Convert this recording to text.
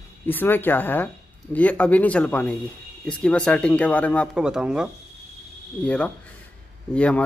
इसमें क्या है, ये अभी नहीं चल पाने की, इसकी मैं सेटिंग के बारे में आपको बताऊंगा। ये रहा, ये हमारा।